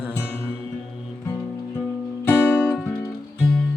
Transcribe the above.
(no speech)